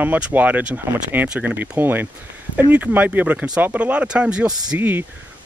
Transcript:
How much wattage and how much amps you're going to be pulling. And you might be able to consult, but a lot of times you'll see